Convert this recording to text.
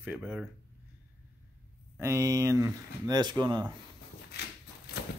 Fit better. And that's gonna